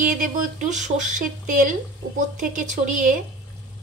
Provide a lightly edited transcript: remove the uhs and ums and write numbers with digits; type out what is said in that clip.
দিয়ে দেবো একটু সর্ষের তেল উপর থেকে ছড়িয়ে।